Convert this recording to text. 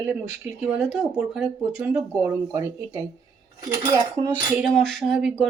মুশকিল কী বলো তো, ওপর ঘরে প্রচণ্ড গরম করে, এটাই। যদি এখনও সেইরকম অস্বাভাবিক গরম।